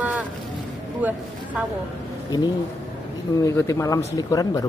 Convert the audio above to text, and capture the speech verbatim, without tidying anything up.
Buah sawo. Ini mengikuti malam selikuran baru.